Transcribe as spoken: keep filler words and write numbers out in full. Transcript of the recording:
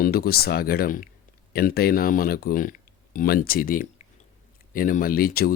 ముందుకు సాగడం ఎంతైనా మనకు మంచిది. నేను మళ్ళీ చెబుతున్నాను.